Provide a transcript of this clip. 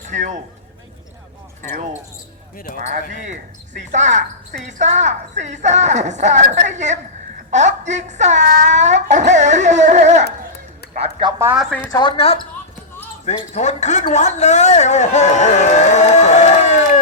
คิว คิว มาที่ซีซ่าซีซ่าซีซ่าสายไม่ยิ้มออฟยิงสาม โอ้โหเดียวเลย ตัดกลับมาสีชนครับ สีชนขึ้นวัดเลย โอ้โห